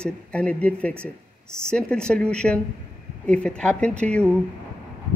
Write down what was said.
It, and it did fix it. Simple solution. If it happened to you.